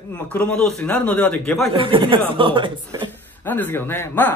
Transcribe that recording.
まあ、黒魔道士になるのではという下馬評的にはもう、なんですけどね。まあ。